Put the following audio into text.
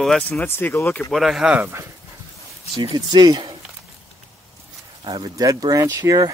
Lesson, let's take a look at what I have. So you can see I have a dead branch here.